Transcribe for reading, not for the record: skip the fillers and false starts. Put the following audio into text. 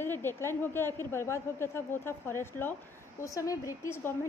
धीरे डिक्लाइन हो गया या फिर बर्बाद हो गया था, वो था फॉरेस्ट लॉ। उस समय ब्रिटिश गवर्नमेंट।